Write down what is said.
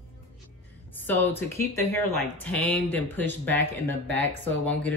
So to keep the hair like tamed and pushed back in the back so it won't get